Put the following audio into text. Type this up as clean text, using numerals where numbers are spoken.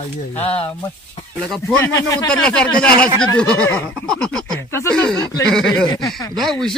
हा मग. का फोन मधनं उतरल्यासारखं झालास की तू. तसंच असतं आपल्या इथे. नाही.